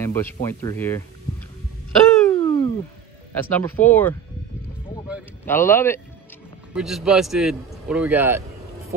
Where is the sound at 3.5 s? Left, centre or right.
Centre.